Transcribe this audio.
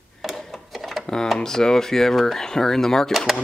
So if you ever are in the market for one